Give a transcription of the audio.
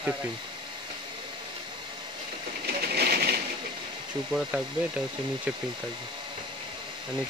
Print হচ্ছে উপরে থাকবে, এটা হচ্ছে নিচে প্রিন্ট থাকবে। আর নিচে।